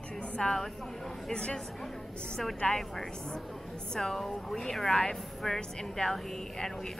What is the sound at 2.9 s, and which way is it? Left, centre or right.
A woman's voice, centre.